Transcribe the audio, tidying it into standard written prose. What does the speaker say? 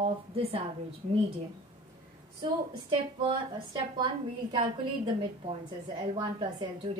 Of this average median. So step one, we'll calculate the midpoints as L1 plus L2.